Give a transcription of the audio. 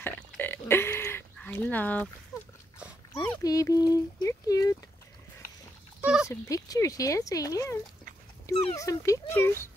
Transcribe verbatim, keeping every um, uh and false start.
Hi, love. Hi, baby. You're cute. Do some pictures. Yes, I am. Doing some pictures.